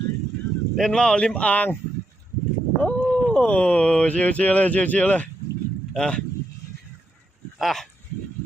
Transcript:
เล่นว่าวริมอ่าง โอ้ ชิวๆเลย ชิวๆเลย